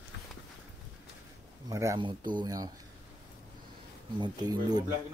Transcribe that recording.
Merak motor punya. Motor Indon.